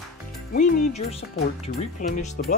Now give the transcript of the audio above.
We need your support to replenish the